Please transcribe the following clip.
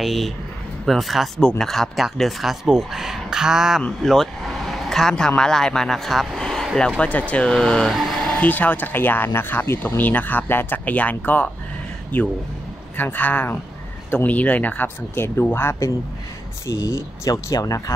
เมืองสตราสบูร์กนะครับ Gare de Strasbourg ข้ามรถ ข้ามทางม้าลายมานะครับ แล้วก็จะเจอที่เช่าจักรยานนะครับ อยู่ตรงนี้นะครับ และจักรยานก็ อยู่ ข้างๆตรงนี้เลยนะครับ สังเกตดูว่าเป็นสีเขียวๆนะครับ